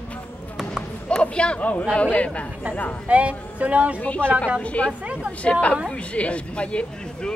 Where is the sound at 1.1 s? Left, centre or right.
Left.